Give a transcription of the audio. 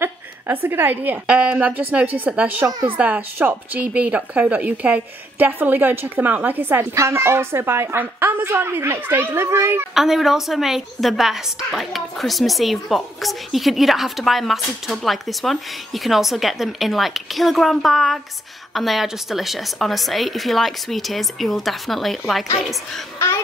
That's a good idea. I've just noticed that their shop is there, shopgb.co.uk. Definitely go and check them out. Like I said, you can also buy on Amazon with next day delivery. And they would also make the best like Christmas Eve box. You don't have to buy a massive tub like this one. You can also get them in like kilogram bags, and they are just delicious. Honestly, if you like sweeties, you will definitely like these.